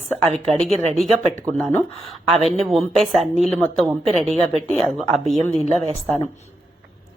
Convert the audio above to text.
అవి కడిగి రెడీగా పెట్టుకున్నాను. అవన్నీ వంపేసి నీళ్ళు మొత్తం వంపి రెడీగా పెట్టి ఆ బియ్యం దీనిలో వేస్తాను.